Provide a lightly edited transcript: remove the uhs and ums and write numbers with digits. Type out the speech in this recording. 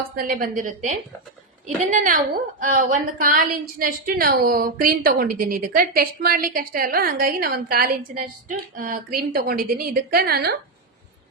ಬಾಕ್ಸ್ನಲ್ಲೇ ಬಂದಿರುತ್ತೆ. ಇದನ್ನ ನಾವು ಒಂದು 1/4 ಇಂಚಿನಷ್ಟು ನಾವು ಕ್ರೀಮ್ ತಗೊಂಡಿದ್ದೀನಿ. ಇದಕ್ಕೆ ಟೆಸ್ಟ್ ಮಾಡ್ಲಿಕ್ಕೆ ಅಷ್ಟೇ ಅಲ್ವಾ, ಹಾಗಾಗಿ ನಾನು ಒಂದು 1/4 ಇಂಚಿನಷ್ಟು ಕ್ರೀಮ್ ತಗೊಂಡಿದ್ದೀನಿ. ಇದಕ್ಕೆ ನಾನು.